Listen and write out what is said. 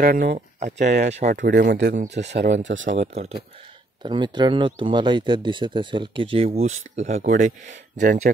मित्रांनो, आजच्या या शॉर्ट व्हिडिओमध्ये तुमचं सर्वांचं स्वागत करतो. तर मित्रांनो, तुम्हाला इथं दिसत असेल की जे ऊस लागवड आहे ज्यांच्या.